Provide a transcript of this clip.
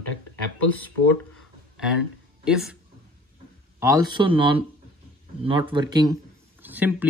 Contact Apple support, and if also not working, simply